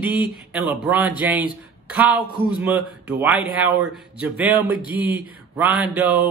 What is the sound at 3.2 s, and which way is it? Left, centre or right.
Speech, centre.